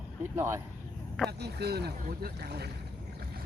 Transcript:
นิดหน่อย กิ้งกือน่ะโอ้เยอะจังเลย